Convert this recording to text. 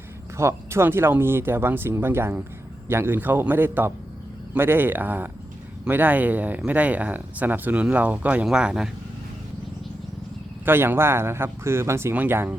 เพราะช่วงที่เรามีแต่บางสิ่งบางอย่างอย่างอื่นเขาไม่ได้ตอบ ไม่ได้ สนับสนุนเราก็อย่างว่านะ ก็อย่างว่านะครับ คือบางสิ่งบางอย่าง